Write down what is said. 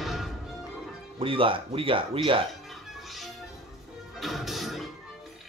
What do you got? What do you got? What do you got?